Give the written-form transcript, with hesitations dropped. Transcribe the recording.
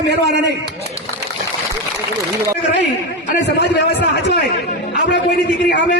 મેળવાના નહીં રહી અને સમાજ વ્યવસ્થા હચવાય. આપણે કોઈની દીકરી સામે.